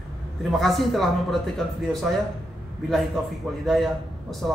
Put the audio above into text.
Terima kasih telah memperhatikan video saya. Billahi taufiq wal hidayah.